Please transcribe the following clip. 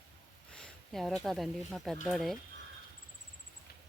ఎవరో కాదండి, మా పెద్దోడే.